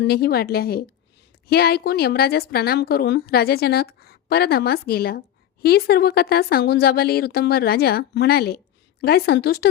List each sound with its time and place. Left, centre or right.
0.0 s speech: left